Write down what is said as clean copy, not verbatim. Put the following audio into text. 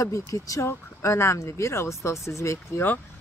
Tabii ki çok önemli bir Ağustos sizi bekliyor.